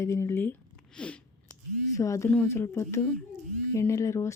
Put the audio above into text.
ಇದ್ದೀನಿ ಇಲ್ಲಿ. ಸೊ ಅದನ್ನು ಒಂದು ಸ್ವಲ್ಪ ಹೊತ್ತು ಎಣ್ಣೆಲೆ ರೋಸ್ಟ್.